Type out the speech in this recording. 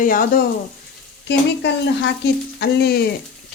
ಯಾವುದೋ ಕೆಮಿಕಲ್ ಹಾಕಿ ಅಲ್ಲಿ.